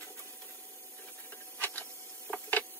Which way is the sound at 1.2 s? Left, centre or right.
Left.